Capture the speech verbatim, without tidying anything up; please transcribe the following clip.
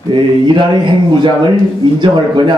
이란의 핵무장을 인정할 거냐.